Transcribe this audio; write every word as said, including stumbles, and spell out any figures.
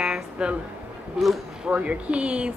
Has the loop for your keys.